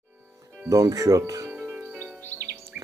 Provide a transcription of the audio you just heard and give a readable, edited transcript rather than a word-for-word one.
Don Kişot.